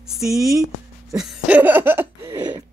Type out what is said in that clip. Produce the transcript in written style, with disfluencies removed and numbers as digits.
See?